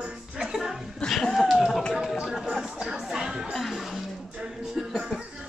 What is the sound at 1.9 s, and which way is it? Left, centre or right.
Chatter, centre.